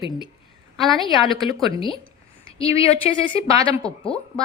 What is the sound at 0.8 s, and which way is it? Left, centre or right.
Speech, centre.